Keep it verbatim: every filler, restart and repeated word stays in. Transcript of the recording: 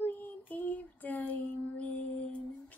Queen Eve Diamond.